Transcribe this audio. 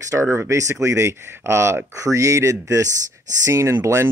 Kickstarter, but basically they created this scene and blend.